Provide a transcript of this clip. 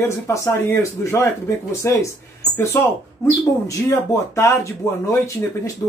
E passarinheiros, tudo jóia? Tudo bem com vocês? Pessoal, muito bom dia, boa tarde, boa noite, independente do